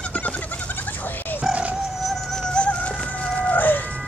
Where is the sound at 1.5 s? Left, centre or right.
Right.